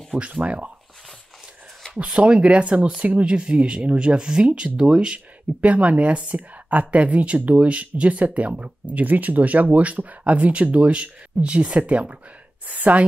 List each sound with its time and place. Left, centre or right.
0.2 s speech: right
2.0 s a woman's voice: right